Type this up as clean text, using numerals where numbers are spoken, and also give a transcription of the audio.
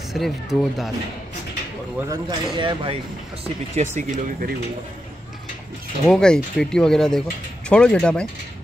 सिर्फ दो दांत। और वजन का आइडिया है भाई 80-85 किलो के करीब होगा। हो गई पेटी वगैरह देखो, छोड़ो जेठा भाई।